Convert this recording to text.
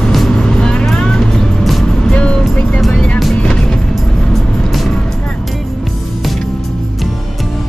Barang. Jom kita balik ambil.